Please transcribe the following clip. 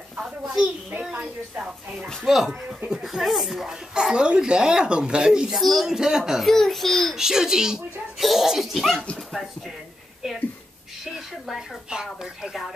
Otherwise, you may find yourself paying a Whoa. higher interest rate than you are Slow down, buddy. Slow down. Sushi. Shushi. We just asked the question if she should let her father take out.